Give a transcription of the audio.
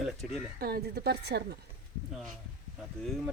അല്ല, ചെടിയല്ലേ? ആ, ഇത് പറിച്ചേർന്നു. ആ, അത്.